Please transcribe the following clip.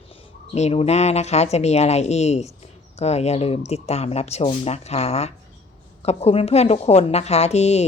เมนูหน้านะคะจะมีอะไรอีก ก็อย่าลืมติดตามรับชมนะคะ ขอบคุณเพื่อนๆทุกคนนะคะที่